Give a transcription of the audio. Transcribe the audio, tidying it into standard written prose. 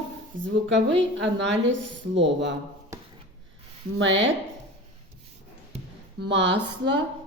Звуковий аналіз слова. Мед, масло.